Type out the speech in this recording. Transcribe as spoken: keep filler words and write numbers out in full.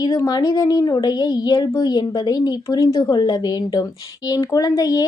இது மனிதனினுடைய இயல்பு என்பதை நீ புரிந்து கொள்ள வேண்டும். என் குழந்தையே.